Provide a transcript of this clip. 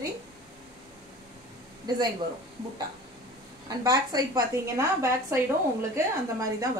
Design வரும் புட்டா. And back side பார்த்தீங்கன்னா பேக் சைடும் உங்களுக்கு அந்த மாதிரி தான்.